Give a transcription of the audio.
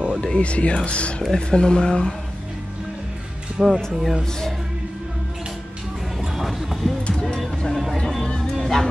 Oh, deze jas. Even normaal. Wat een jas.